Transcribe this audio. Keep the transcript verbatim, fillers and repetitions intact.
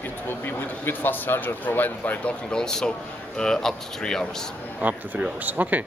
It will be with, with fast charger provided by DOK-ING also uh, up to three hours. Up to three hours. Okay.